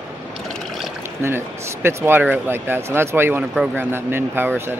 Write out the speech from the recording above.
And then it spits water out like that. So that's why you want to program that min power setting.